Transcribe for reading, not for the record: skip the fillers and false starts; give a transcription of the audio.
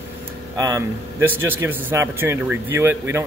This just gives us an opportunity to review it. We don't